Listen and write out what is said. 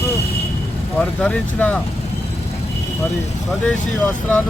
వారు ధరించిన మరి స్వదేశీ వస్త్రాలు.